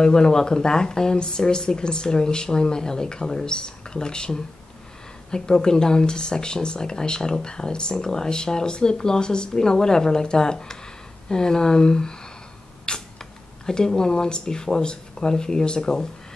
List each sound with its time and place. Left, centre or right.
0.0 s speech: centre